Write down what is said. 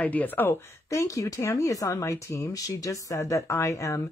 Ideas. Oh, thank you. Tammy is on my team. She just said that I am.